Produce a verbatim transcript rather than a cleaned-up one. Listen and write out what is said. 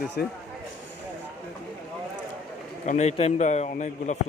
দিছি, কারণ এই টাইমটা অনেকগুলো।